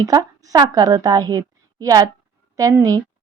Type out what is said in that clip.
साकारत आहेत. यात त्यांनी.